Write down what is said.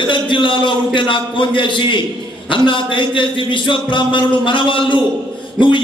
మెదక్ జిల్లాలో ఉంటే నాకు ఫోన్ చేసి, అన్నా దయచేసి విశ్వ బ్రాహ్మణులు మన వాళ్ళు, నువ్వు.